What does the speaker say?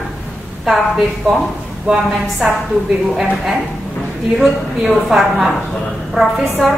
KB POM, Wamen 1 BUMN, Dirut Bio Farma, Profesor.